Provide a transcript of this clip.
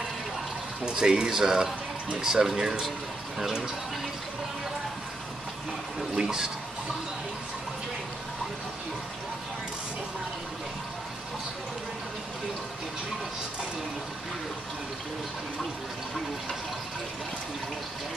I'd say he's like 7 years ahead of him, at least.